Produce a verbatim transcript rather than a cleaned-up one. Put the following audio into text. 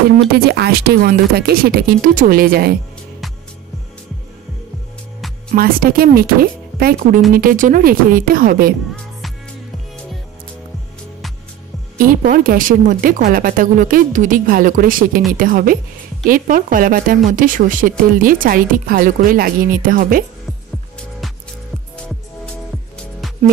মধ্যে যে আষ্টে গন্ধ থাকে সেটা কিন্তু চলে যায়। মাছটাকে মেখে প্রায় কুড়ি মিনিটের জন্য রেখে দিতে হবে। এরপর গ্যাসের মধ্যে কলা পাতাগুলোকে দুদিক ভালো করে সেঁকে নিতে হবে। এরপর কলা পাতার মধ্যে সর্ষের তেল দিয়ে চারিদিক ভালো করে লাগিয়ে নিতে হবে।